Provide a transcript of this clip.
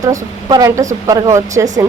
Super అంటే సూపర్గా వచ్చేసింది.